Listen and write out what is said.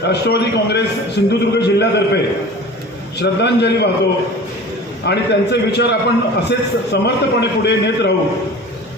राष्ट्रवादी काँग्रेस सिंधुदुर्ग जिल्ह्यातर्फे श्रद्धांजली वाहतो आणि त्यांचे विचार आपण असेच समर्थपणे पुढे नेत राहू.